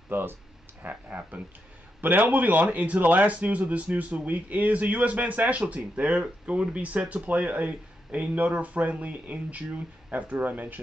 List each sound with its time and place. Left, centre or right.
0.1 s speech: right